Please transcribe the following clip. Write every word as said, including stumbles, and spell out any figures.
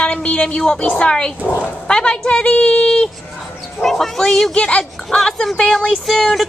And meet him. You won't be sorry. Bye-bye, Teddy. Hopefully you get an awesome family soon to